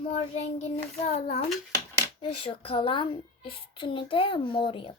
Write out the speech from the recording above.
Mor renginizi alan ve şu kalan üstünü de mor yapın.